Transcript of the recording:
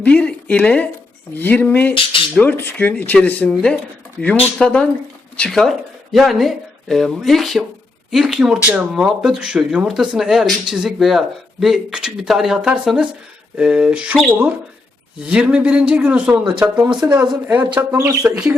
1 ile 24 gün içerisinde yumurtadan çıkar. Yani ilk yumurtlayan muhabbet kuşu yumurtasını eğer bir çizik veya bir küçük bir tarih atarsanız şu olur. 21. günün sonunda çatlaması lazım. Eğer çatlamazsa 2